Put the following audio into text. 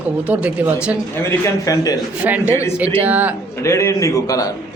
কবুতর দেখতে পাচ্ছেন। American fantail. Fantail, এটা red indigo colour.